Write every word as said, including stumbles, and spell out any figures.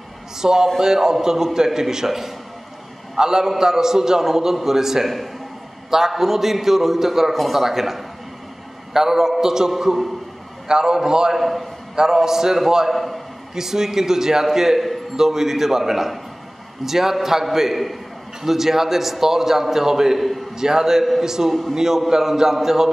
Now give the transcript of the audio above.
সওয়াবের অন্তর্ভুক্ত একটি বিষয়। আল্লাহ এবং তার রসুল যা অনুমোদন করেছেন তা কোনোদিন কেউ রহিত করার ক্ষমতা রাখে না। কারো রক্তচক্ষু, কারো ভয়, কারো অস্ত্রের ভয়, কিছুই কিন্তু জেহাদকে দমিয়ে দিতে পারবে না। জেহাদ থাকবে, কিন্তু জেহাদের স্তর জানতে হবে, জেহাদের কিছু নিয়ম কানুন জানতে হবে।